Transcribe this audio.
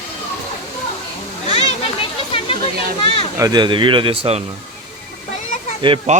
అదే అదే వీడియో తీస్తా ఉన్నా. ఏ.